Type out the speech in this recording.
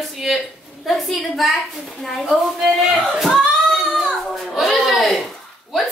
See it. Look, see the box is nice. Open it. Oh! What is it? What's